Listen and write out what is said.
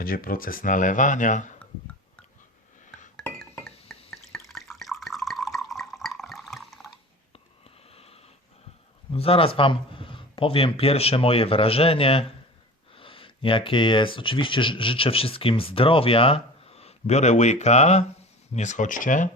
Będzie proces nalewania. Zaraz Wam powiem pierwsze moje wrażenie, jakie jest. Oczywiście życzę wszystkim zdrowia. Biorę łyka. Nie schodźcie.